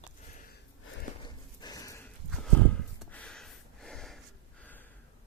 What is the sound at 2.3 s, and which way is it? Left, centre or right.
Snort, centre.